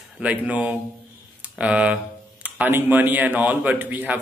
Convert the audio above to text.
Like no earning money and all, but we have